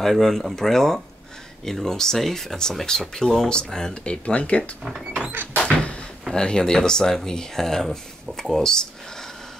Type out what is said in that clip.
Iron umbrella, in-room safe, and some extra pillows and a blanket. And here on the other side we have, of course,